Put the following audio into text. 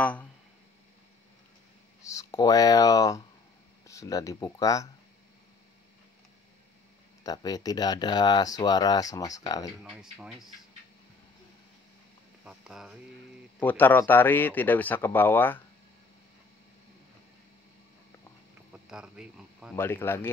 Square sudah dibuka, tapi tidak ada suara sama sekali. Noise, noise. Rotari. Putar rotari tidak bisa ke bawah. Balik lagi.